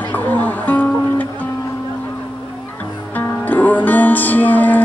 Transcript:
过。多年前。